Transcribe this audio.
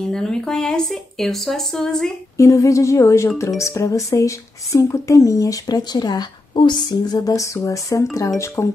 Ainda não me conhece, eu sou a Suzy. E no vídeo de hoje eu trouxe para vocês 5 teminhas para tirar o cinza da sua central de controle.